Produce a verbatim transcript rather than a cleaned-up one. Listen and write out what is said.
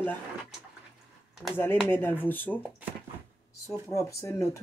Là, vous allez mettre dans vos seaux, seau propre, c'est notre.